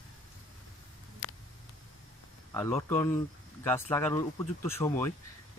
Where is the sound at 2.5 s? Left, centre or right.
Centre.